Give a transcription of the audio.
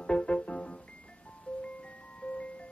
(no speech)